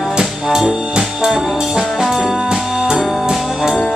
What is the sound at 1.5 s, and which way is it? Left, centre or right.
Brass instrument, centre.